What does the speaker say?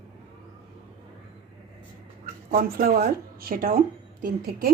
cornflour সেটাও 3 থেকে